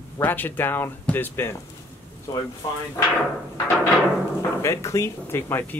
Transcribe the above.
Ratchet down this bin. So I find a bed cleat, take my piece.